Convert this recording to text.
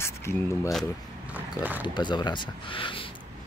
Numeru. Akurat dupę zawraca.